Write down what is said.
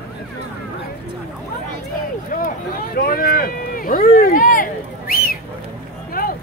Jordan! Go!